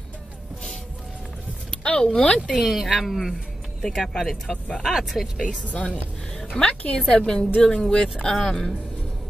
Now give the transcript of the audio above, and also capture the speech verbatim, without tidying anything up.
Oh, one thing I'm think I probably talk about, I'll touch bases on it. My kids have been dealing with um.